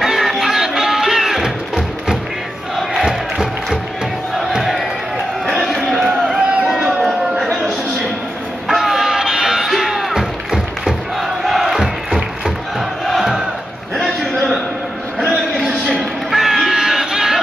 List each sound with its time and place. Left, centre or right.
0.0 s music: centre
2.7 s crowd: centre
3.1 s crowd: centre
5.5 s a sound: centre
8.6 s music: centre
11.8 s crowd: centre
13.2 s battle cry: centre
14.0 s a sound: centre
16.0 s crowd: centre